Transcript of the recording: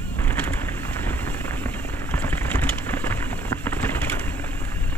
(no speech)